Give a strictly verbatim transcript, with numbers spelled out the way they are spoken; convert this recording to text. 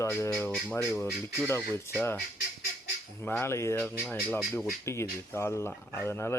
அது ஒரு மாதிரி ஒரு லிக்விடாக போயிடுச்சா, மேலே ஏறுனா எல்லாம் அப்படியே ஒட்டிக்குது கால்லாம். அதனால்.